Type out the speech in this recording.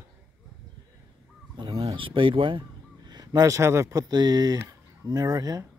I don't know, Speedway. Notice how they've put the mirror here.